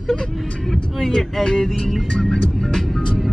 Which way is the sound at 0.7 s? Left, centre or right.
Centre.